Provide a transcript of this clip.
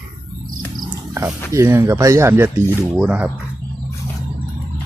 ครับ อีกอย่างก็พยายามอย่าตีดู๋นะครับ